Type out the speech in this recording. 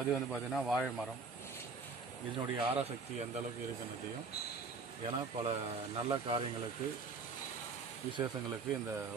அது வந்து பார்த்திங்கன்னா வாழை மரம். இதனுடைய ஆராசக்தி எந்த அளவுக்கு இருக்குன்னு தெரியும். ஏன்னா பல நல்ல காரியங்களுக்கு விசேஷங்களுக்கு இந்த